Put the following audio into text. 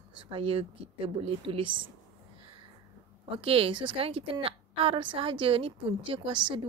Supaya kita boleh tulis. Okey, so sekarang kita nak R sahaja. Ni punca kuasa